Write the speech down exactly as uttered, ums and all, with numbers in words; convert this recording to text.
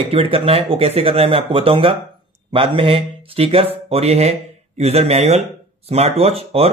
Activate करना है, वो कैसे करना है मैं आपको बताऊंगा। बाद में है स्टिकर्स और ये है user manual, smart watch और।